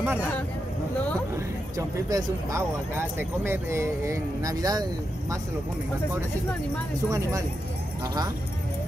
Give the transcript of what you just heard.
Marra. ¿No? Chompipe es un pavo acá, se come en Navidad, más se lo comen. O sea, es un animal. Es un animal. Ajá.